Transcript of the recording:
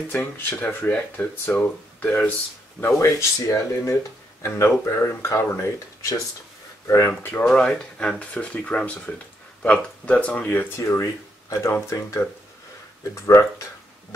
Everything should have reacted, so there's no HCl in it and no barium carbonate, just barium chloride and 50 grams of it. But that's only a theory. I don't think that it worked.